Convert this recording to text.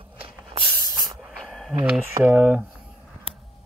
És.